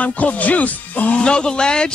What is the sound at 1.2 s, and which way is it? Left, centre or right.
Speech, left.